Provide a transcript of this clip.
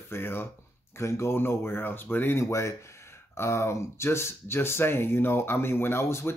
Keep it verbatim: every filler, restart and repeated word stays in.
F L. Couldn't go nowhere else. But anyway, um, just, just saying, you know, I mean, when I was with